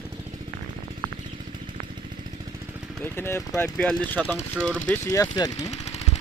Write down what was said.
তো এখানে প্রায় 42 শতাংশের বেশি আছে আর কি।